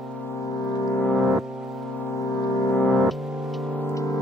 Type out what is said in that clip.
(no speech)